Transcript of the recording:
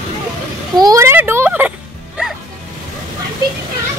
पूरे डूब।